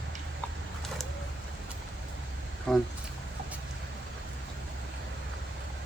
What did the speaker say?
Khan.